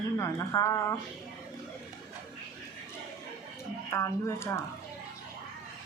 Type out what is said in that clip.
นิดหน่อยนะคะ น้ำตาลด้วยค่ะ